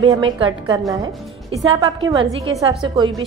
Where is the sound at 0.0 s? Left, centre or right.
Centre.